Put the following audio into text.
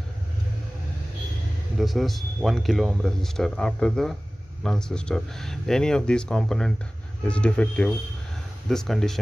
This is 1 kilo ohm resistor after the nullsistor. Any of these component is defective, this condition.